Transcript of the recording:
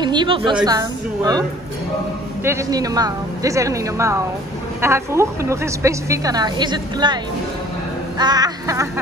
Hier wel vaststaan. Oh. Dit is niet normaal. Dit is echt niet normaal. En hij vroeg me nog eens specifiek aan haar, is het klein? Ah.